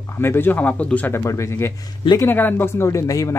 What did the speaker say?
हमें भेजो, हम आपको दूसरा टेम्पर्ड भेजेंगे। लेकिन अगर अनबॉक्सिंग का वीडियो नहीं बना।